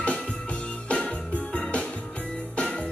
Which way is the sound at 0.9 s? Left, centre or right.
Left.